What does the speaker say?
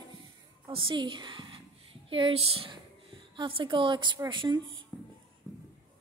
I'll see. Here's optical expressions.